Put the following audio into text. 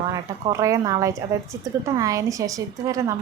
കേട്ടോ. കുറേ നാളായി, അതായത് ചിത്തുക്കുട്ടനായതിന് ശേഷം ഇതുവരെ.